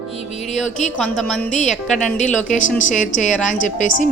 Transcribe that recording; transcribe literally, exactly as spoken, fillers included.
ఈ వీడియోకి కొంతమంది ఎక్కడండి లొకేషన్ షేర్ చేయరా అని చెప్పేసి.